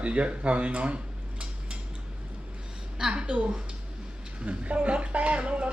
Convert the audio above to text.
เยอะๆข้าวน้อย อ่ะพี่ตู ต้องลดแป้งต้องลด